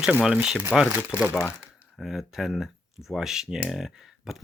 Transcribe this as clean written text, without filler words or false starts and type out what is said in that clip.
Czemu, ale mi się bardzo podoba ten właśnie.